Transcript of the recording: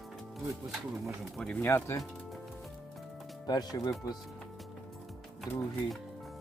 Випуску ми можемо порівняти. Перший випуск, другий.